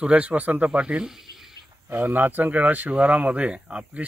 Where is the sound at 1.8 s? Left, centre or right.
Right.